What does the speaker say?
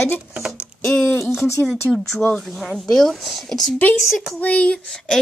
You can see the two jewels behind there. It's basically a